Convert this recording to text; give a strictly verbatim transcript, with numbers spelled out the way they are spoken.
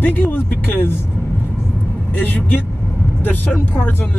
Think it was because as you get, there's certain parts on the